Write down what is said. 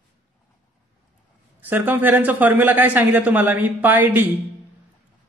सर्कमफेरन्सचा formula काय सांगितलं तुम्हाला मी? पाय डी.